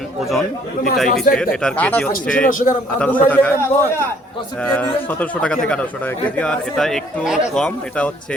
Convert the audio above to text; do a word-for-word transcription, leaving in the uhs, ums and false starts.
ওজন প্রতিটা ইলিশের। এটার কেজি হচ্ছে আঠারোশো টাকা, সতেরোশো টাকা থেকে আঠারোশো টাকা কেজি। আর এটা একটু কম, এটা হচ্ছে।